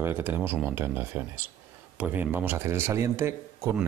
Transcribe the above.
Ver que tenemos un montón de opciones. Pues bien, vamos a hacer el saliente con un